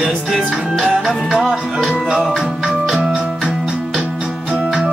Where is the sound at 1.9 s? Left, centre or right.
Centre.